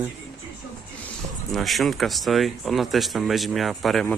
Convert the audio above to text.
No, siuntka stoi, ona też tam będzie miała parę.